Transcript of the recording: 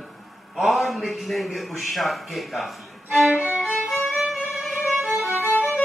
और निकलेंगे उश्शाक के काफिले।